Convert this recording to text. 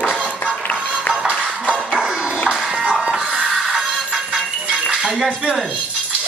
How you guys feeling?